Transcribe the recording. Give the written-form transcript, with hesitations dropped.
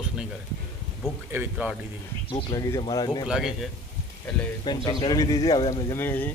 નહીં કરે, ભૂખ એવી ત્રાળ દીધી છે. ભૂખ લાગી છે મારા. ભૂખ લાગી છે એટલે પેન્ટિંગ કરી લીધી છે, હવે અમે જમીએ છીએ.